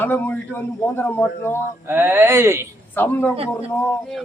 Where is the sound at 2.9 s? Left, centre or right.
Left.